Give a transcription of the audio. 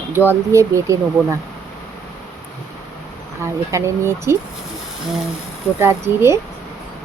জল দিয়ে বেটে নেবো না। আর এখানে নিয়েছি গোটা জিরে।